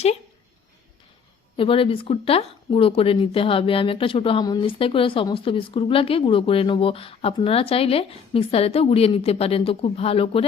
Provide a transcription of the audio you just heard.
এরপরে বিস্কুটটা গুঁড়ো করে নিতে হবে। আমি একটা ছোটো হামনদিস্তায় করে সমস্ত বিস্কুটগুলোকে গুঁড়ো করে নেবো। আপনারা চাইলে মিক্সারেতেও গুঁড়িয়ে নিতে পারেন। তো খুব ভালো করে